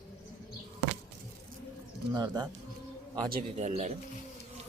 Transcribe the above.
Bunlar da acı biberlerim.